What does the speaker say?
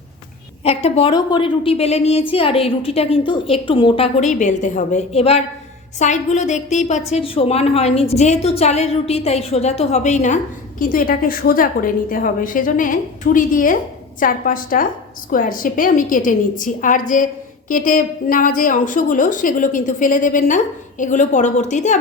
একটা বড় করে রুটি বেলে নিয়েছি, আর এই রুটিটা কিন্তু একটু মোটা করেই বেলতে হবে। এবার সাইডগুলো দেখতেই পাচ্ছেন সমান হয়নি, যেহেতু চালের রুটি তাই সোজা তো হবেই না, কিন্তু এটাকে সোজা করে নিতে হবে। সেজন্যে ছুরি দিয়ে চারপাশটা স্কোয়ার শেপে আমি কেটে নিচ্ছি। আর যে কেটে নেওয়া যে অংশগুলো সেগুলো কিন্তু ফেলে দেবেন না, এগুলো পরবর্তীতে।